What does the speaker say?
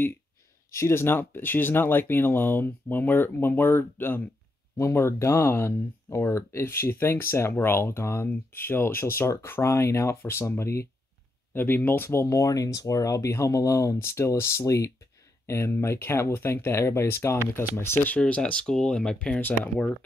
She does not like being alone. When we're gone, or if she thinks that we're all gone, she'll start crying out for somebody. There'll be multiple mornings where I'll be home alone, still asleep, and my cat will think that everybody's gone because my sister's at school and my parents are at work.